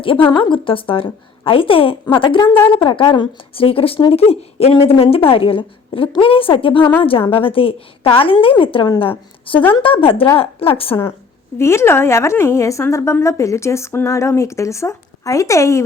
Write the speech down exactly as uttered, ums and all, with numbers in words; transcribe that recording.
సత్యభామ గుర్తొస్తారు. అయితే మత గ్రంథాల ప్రకారం శ్రీకృష్ణుడికి ఎనిమిది మంది భార్యలు: రుక్మిణి, సత్యభామ, జాంబవతి, కాళింది, మిత్రవింద, సుదంత, భద్ర, లక్షణ. వీరిలో ఎవరిని ఏ సందర్భంలో పెళ్లి చేసుకున్నాడో మీకు తెలుసా? అయితే ఈ.